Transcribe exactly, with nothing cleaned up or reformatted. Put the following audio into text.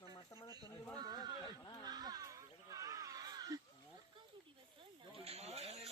ನಮ್ಮ ಅತ್ತ ಮನೆ ತಂದಿಲ್ಲ.